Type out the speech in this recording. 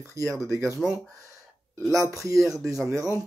Prière de dégagement, la prière des Amérantes.